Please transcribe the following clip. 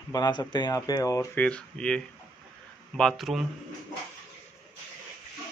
बना सकते हैं यहाँ पे। और फिर ये बाथरूम।